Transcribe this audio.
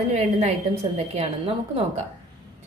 അതിന് വേണ്ടുന്ന ഐറ്റംസ് എന്തൊക്കെയാണെന്ന് നമുക്ക് നോക്കാം.